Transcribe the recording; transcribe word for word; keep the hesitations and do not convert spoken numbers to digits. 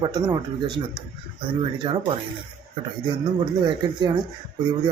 പെട്ടെന്ന് നോട്ടിഫിക്കേഷൻ എത്തും. അതിന് വേണ്ടിയിട്ടാണ് പറയുന്നത് കേട്ടോ. ഇതെന്നും ഇവിടുന്ന് വേക്കൻസിയാണ്. പുതിയ പുതിയ.